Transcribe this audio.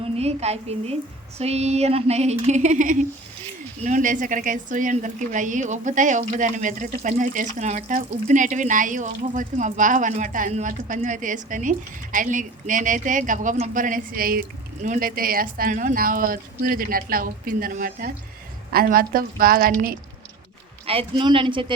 నూనె కాయిపోయింది. సొయ్యని అన్నాయి నూనె వేసి అక్కడికి సొయ్యని దానికి ఇప్పుడు అయ్యి ఉబ్బుతాయి ఉబ్బుదాన్ని ఎదురైతే పందెం అయితే వేసుకున్నామట. ఉబ్బినటివి నాయి, ఉబ్బపోతే మా బావ అనమాట. అందుమాత్రం పందెం అయితే వేసుకొని అవన్నీ నేనైతే గబగబ ఉబ్బరనేసి నూనె అయితే వేస్తాను. నా కూర చూడండి అట్లా ఉప్పింది అనమాట. అది మొత్తం బాగా అన్నీ అయితే నూనె నుంచి అయితే.